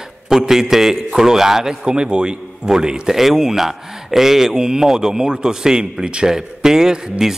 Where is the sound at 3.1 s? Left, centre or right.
Centre.